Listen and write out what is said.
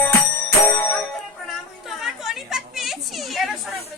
তোমার প্রণাম। তোমার প্রণিপাত পেয়েছি। কেন?